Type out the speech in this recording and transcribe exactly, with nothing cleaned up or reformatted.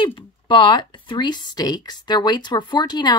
Bought three steaks. Their weights were fourteen ounces.